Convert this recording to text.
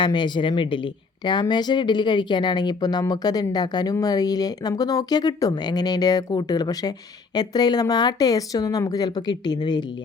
രാമേശ്വരം ഇഡ്ഡലി. രാമേശ്വരം ഇഡ്ഡലി കഴിക്കാനാണെങ്കിൽ ഇപ്പോൾ നമുക്കത് ഉണ്ടാക്കാനും അറിയില്ല, നമുക്ക് നോക്കിയാൽ കിട്ടും എങ്ങനെ അതിന്റെ കൂട്ടുകൾ. പക്ഷേ എത്രയായാലും നമ്മൾ ആ ടേസ്റ്റൊന്നും നമുക്ക് ചിലപ്പോൾ കിട്ടിയെന്ന് വരില്ല.